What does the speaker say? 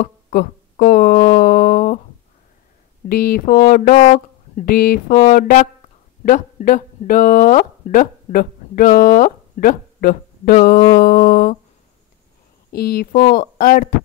K, K. D for dog, D for duck, D, D, D, D, D, D, D, D, D. E for earth.